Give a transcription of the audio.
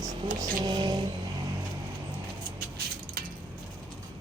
Gastusin.